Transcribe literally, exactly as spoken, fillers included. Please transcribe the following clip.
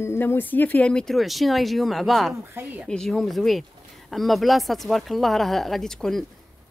الناموسيه فيها متر وعشرين، راه يجيهم عبار، يجيهم زوين. اما بلاصة تبارك الله راه غادي تكون.